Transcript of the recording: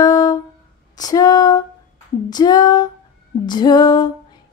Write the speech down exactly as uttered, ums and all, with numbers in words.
छ, ज, झ।